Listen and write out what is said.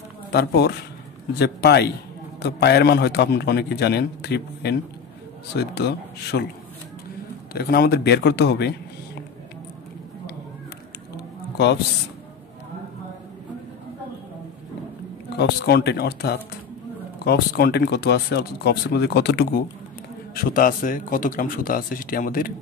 তারপর যে পাই, তো পায়ের মান হয়তো আপনারা অনেকেই জানেন 3.1416। তো এখন আমাদের বের করতে হবে কপস কন্টেন্ট, অর্থাৎ কপস কন্টেন্ট কত আছে, অর্থাৎ কপসের মধ্যে কতটুকু সুতা আছে, কত গ্রাম সুতা আছে সেটি আমাদের।